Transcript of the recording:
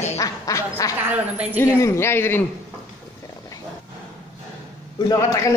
Car भन्न पाइन्छ। यिनी यहाँ।